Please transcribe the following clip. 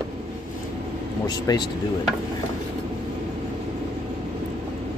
More space to do it.